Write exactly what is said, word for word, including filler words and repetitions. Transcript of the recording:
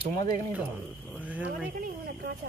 তোমাদের এখানেই তো হবে। আমাদের এখানেই হয় না, কাঁচা।